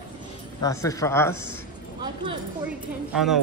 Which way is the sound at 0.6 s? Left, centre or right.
Centre.